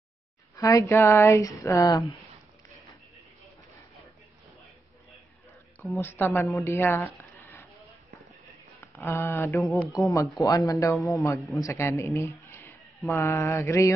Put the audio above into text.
Hi guys, kumusta man mo diha? Dungog ko magkuan man daw mo, mag unsa kani ini, mag.